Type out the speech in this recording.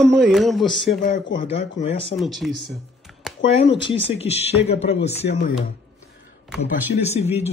Amanhã você vai acordar com essa notícia. Qual é a notícia que chega para você amanhã? Compartilhe esse vídeo.